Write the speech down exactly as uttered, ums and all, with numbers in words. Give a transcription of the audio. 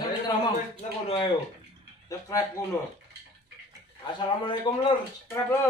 Ngomong. Wis ngono ayo. Subscribe ngono. Assalamualaikum, Lur, subscribe, Lur.